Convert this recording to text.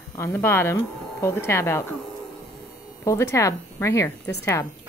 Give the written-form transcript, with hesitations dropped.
On the bottom, pull the tab out. Pull the tab right here, this tab.